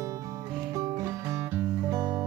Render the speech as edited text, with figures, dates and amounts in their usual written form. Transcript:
(no speech)